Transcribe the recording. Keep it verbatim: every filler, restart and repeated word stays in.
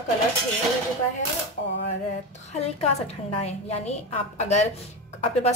Colour change हो चुका है और हल्का सा ठंडा है, यानी आप अगर आपके पास।